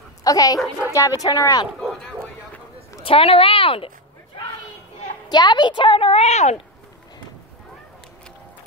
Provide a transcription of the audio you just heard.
Okay, Gabby, turn around. Turn around. Gabby, turn around.